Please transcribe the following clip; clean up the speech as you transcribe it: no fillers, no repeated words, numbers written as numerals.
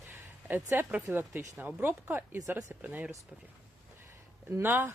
Це профілактична обробка, і зараз я про неї розповім. На